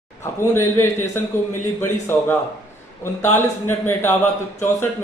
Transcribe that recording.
फफूंद railway station को मिली बड़ी सौगात। 39 मिनट में इटावा तो 64।